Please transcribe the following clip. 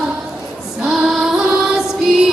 Заспівай.